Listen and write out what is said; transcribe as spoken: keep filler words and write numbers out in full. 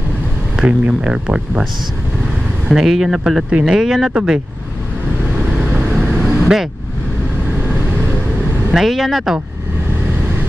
Premium Airport Bus. Naiya na pala to eh. Naiya na to, be. Be. Naiya na to.